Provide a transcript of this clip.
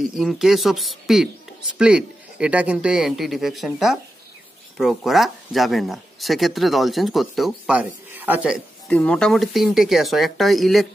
In case of split এটা কিন্তু এই অ্যান্টি ডিফেকশনটা প্রয়োগ করা যাবে না, সেক্ষেত্রে দল চেঞ্জ করতেও পারে। আচ্ছা, মোটামুটি তিনটে কেস হয়। একটা।